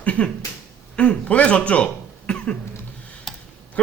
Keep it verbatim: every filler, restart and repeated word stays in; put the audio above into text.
보내줬죠?